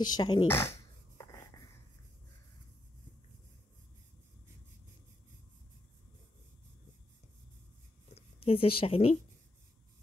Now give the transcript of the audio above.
Shiny. Is it shiny?